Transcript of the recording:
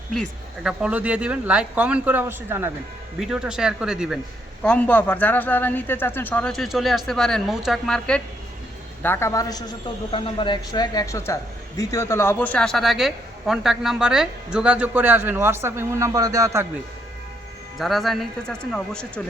Please একটা follow দিয়ে দিবেন, লাইক কমেন্ট করে অবশ্যই জানাবেন, ভিডিওটা শেয়ার করে দিবেন। কম্বো অফার, যারা যারা নিতে চাচ্ছেন সরাসরি চলে আসতে পারেন মৌচাক মার্কেট, ঢাকা 1270, দোকান নম্বর 101, 104, দ্বিতীয় তলা। অবশ্যই আসার আগে কন্ট্যাক্ট নাম্বারে যোগাযোগ করে আসবেন, হোয়াটসঅ্যাপ ইমো নাম্বারে দেওয়া থাকবে। যারা যারা নিতে চাচ্ছেন অবশ্যই চলে।